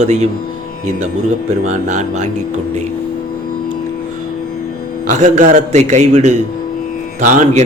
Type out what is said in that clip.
முழுவதையும் இந்த முருகப்பெருமான் நான் வாங்கிக் கொண்டேன். அகங்காரத்தை கைவிடு. தான்.